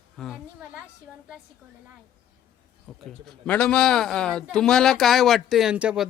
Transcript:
त्यांनी मला शिवण क्लास शिकवलेला आहे. ओके मॅडम, तुम्हाला काय वाटते यांच्याबद्दल?